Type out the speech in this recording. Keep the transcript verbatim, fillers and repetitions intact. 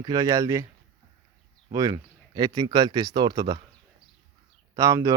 Kilo geldi. Buyurun. Etin kalitesi de ortada. Tam dört.